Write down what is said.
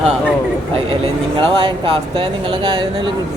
ആ, അല്ല, നിങ്ങളെ കാസ്റ്റായ നിങ്ങളെ കാര്യം.